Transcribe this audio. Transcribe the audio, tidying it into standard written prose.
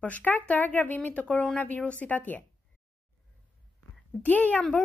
Për shkak të agravimit të koronavirusit atje. Dje janë bërë.